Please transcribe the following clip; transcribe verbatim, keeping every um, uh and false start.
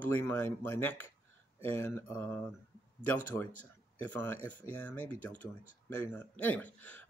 My, my neck and uh, deltoids. If I, if, yeah, maybe deltoids, maybe not. Anyways.